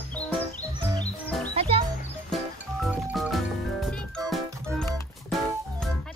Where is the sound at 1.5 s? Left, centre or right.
Right.